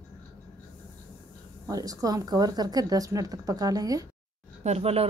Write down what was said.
और इसको हम कवर करके 10 मिनट तक पका लेंगे। परवल और